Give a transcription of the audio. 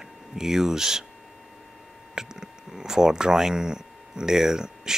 use for drawing their